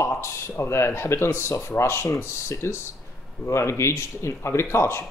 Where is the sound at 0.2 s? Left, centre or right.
Left.